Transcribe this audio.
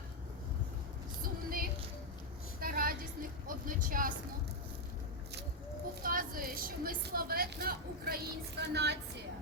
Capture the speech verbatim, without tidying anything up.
Сумних та радісних одночасно, показує, що ми славетна українська нація.